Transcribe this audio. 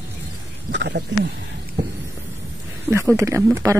Nakarating. Ako, dala mo para.